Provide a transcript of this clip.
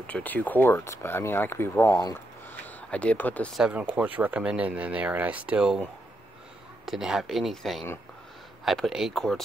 Or 2 quarts, but I mean, I could be wrong. I did put the 7 quarts recommended in there, and I still didn't have anything. I put 8 quarts.